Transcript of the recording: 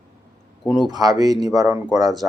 কোনোভাবেই নিবারণ করা যায়।